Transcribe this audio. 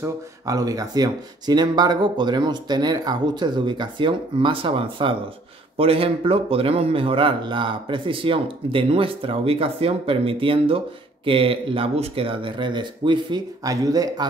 A la ubicación. Sin embargo, podremos tener ajustes de ubicación más avanzados. Por ejemplo, podremos mejorar la precisión de nuestra ubicación permitiendo que la búsqueda de redes Wi-Fi ayude a